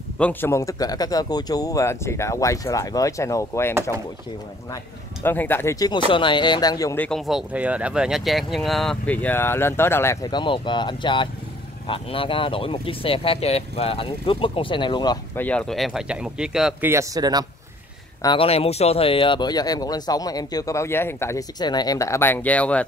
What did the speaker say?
Vâng, chào mừng tất cả các cô chú và anh chị đã quay trở lại với channel của em trong buổi chiều ngày hôm nay. Vâng, hiện tại thì chiếc Musso này em đang dùng đi công vụ thì đã về Nha Trang, nhưng bị lên tới Đà Lạt thì có một anh trai ảnh đổi một chiếc xe khác cho em và ảnh cướp mất con xe này luôn rồi. Bây giờ tụi em phải chạy một chiếc Kia CD5. Con này Musso thì bữa giờ em cũng lên sóng mà em chưa có báo giá. Hiện tại thì chiếc xe này em đã bàn giao về.